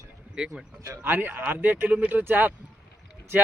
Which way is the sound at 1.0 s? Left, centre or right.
Right.